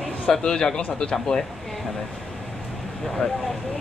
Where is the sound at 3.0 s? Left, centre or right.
Centre.